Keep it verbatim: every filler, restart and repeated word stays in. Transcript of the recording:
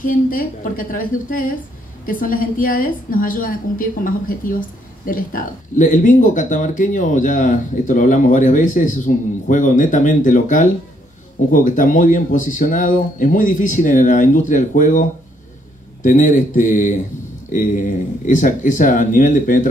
Gente, porque a través de ustedes, que son las entidades, nos ayudan a cumplir con más objetivos del Estado. El bingo catamarqueño, ya esto lo hablamos varias veces, es un juego netamente local, un juego que está muy bien posicionado. Es muy difícil en la industria del juego tener este, eh, esa, ese nivel de penetración.